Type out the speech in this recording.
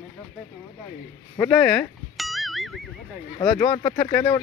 وݙا ہے۔ ادا جوان پتھر چیندے۔